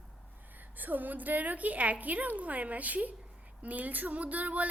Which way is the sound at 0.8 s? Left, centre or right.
Right.